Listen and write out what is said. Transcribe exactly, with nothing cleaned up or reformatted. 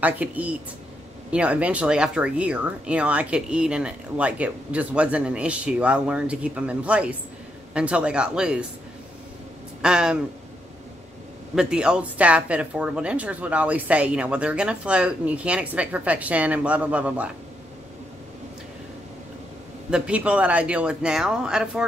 I could eat, you know, eventually after a year, you know, I could eat and like it just wasn't an issue. I learned to keep them in place until they got loose. Um, but the old staff at Affordable Dentures would always say, you know, well, they're gonna float and you can't expect perfection and blah, blah, blah, blah, blah. The people that I deal with now at Affordable